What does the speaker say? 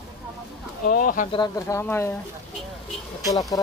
Oh, hampir-hampir sama ya. Itulah.